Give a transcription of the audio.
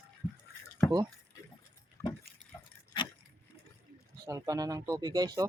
Oh. Salpa na ng tubig guys, oh.